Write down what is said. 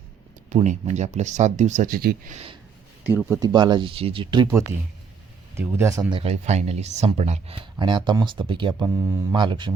पुणे. म्हणजे आपलं 7 दिवसाची जी तिरुपती बालाजीची जी ट्रिप होती ती उद्या संध्याकाळी फायनली संपणार. आणि आता मस्तपैकी आपण महालक्ष्मी.